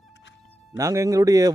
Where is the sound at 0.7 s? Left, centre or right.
Centre.